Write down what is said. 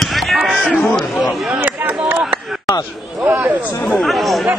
Brawo! Masz.